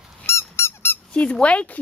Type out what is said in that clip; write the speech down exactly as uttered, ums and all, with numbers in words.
She's way